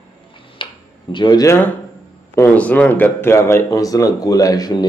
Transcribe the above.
Georgia, 11 lan, gad travay 11 lan, gwo lajounen.